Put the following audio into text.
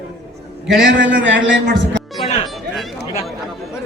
ಗೆಳೆಯರೆಲ್ಲರೂ ಎರಡು ಲೈನ್ ಮಾಡ್ಸ.